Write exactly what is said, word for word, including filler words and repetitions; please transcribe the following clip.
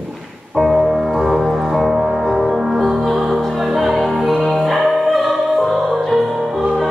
Hold your life, ye emerald soldiers, hold.